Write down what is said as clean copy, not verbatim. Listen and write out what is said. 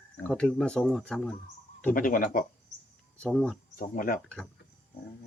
เขาถืกมาสองงวดสามงวด ถืกมาจักงวดนะพ่อ สองงวด สองงวดแล้ว ครับ อ๋อ